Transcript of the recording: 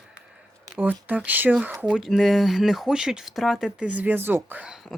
От так що не хочуть втратити зв'язок.